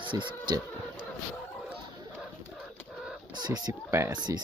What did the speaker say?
47 48